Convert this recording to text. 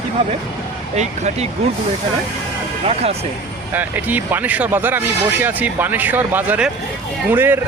কিভাবে এই খাঁটি গুড়গুলো এখানে রাখা আছে। এটি বানেশ্বর বাজার। আমি বসে আছি বানেশ্বর বাজারের গুড়ের।